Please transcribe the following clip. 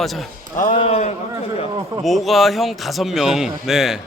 자, 모가 형 5명. 네.